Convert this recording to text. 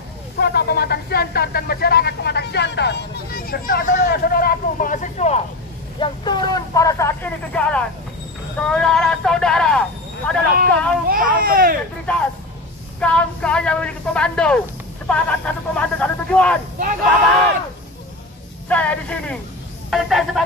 Kota Pematang Siantar dan masyarakat Pematang Siantar, serta saudara-saudaraku mahasiswa yang turun pada saat ini ke jalan. Saudara-saudara adalah kaum-kaum berintegritas, kaum-kaum yang memiliki komando. Sepakat satu komando satu tujuan. Sepakat. Saya di sini.